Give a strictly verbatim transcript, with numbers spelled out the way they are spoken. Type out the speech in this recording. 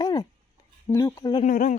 ને બ્લુ કલરનો રંગ.